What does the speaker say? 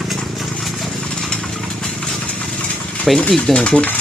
เป็นอีกหนึ่งจุด